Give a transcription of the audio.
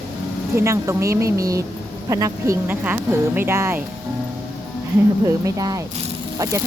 ที่นั่งตรงนี้ไม่มีพนักพิงนะคะ เผลอไม่ได้ เผลอไม่ได้ก็จะ